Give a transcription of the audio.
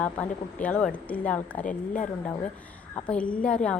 എളാപ്പാന്റെ കുട്ടികളും അടുത്തുള്ള ആൾക്കാരെല്ലാവരും ഉണ്ടാവുക. അപ്പോൾ എല്ലാവരും.